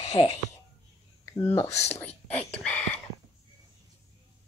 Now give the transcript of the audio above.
Hey. Mostly Eggman.